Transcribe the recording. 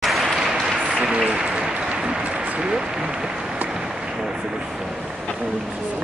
C'est le.